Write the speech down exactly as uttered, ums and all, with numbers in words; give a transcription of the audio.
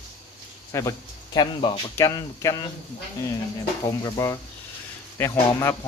ใส่บักแคนบ่บักแคนบักแคนเออเนี่ยผมก็บ่ แต่หอมครับ.